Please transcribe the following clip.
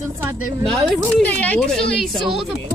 Inside they No, they probably they just bought it and then sold actually saw the it again.